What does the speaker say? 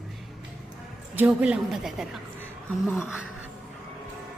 జోగులాంబ దగ్గర అమ్మ.